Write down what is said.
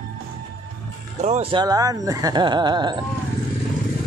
Terus jalan.